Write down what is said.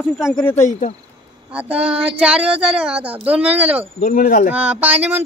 Tanker येत आहे इथं? आता 4 दिवस झाले, आता 2 महिने झाले बघ. 2 महिने झाले. हा, पाणी म्हणून.